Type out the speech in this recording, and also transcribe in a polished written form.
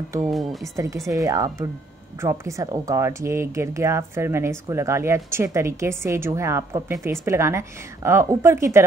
तो इस तरीके से आप ड्रॉप के साथ, ओ गॉड ये गिर गया, फिर मैंने इसको लगा लिया। अच्छे तरीके से जो है आपको अपने फेस पे लगाना है। ऊपर की तरफ।